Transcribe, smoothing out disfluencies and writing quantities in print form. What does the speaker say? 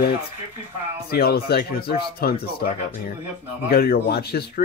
See all the sections. There's tons of stuff up here. You can go to your watch history.